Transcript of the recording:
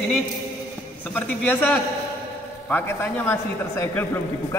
Ini seperti biasa, paketannya masih tersegel, belum dibuka.